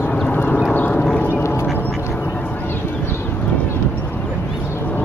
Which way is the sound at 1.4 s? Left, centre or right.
Left.